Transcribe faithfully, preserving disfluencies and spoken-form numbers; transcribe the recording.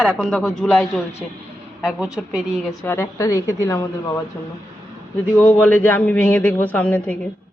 আর এখন দেখো জুলাই চলছে, এক বছর পেরিয়ে গেছে, আর একটা রেখে দিলাম ওদের বাবার জন্য, যদি ও বলে যে আমি ভেঙে দেখবো সামনে থেকে।